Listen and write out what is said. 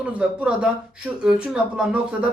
Ve burada şu ölçüm yapılan noktada.